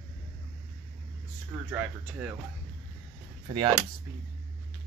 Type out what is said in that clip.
Screwdriver too for the item speed.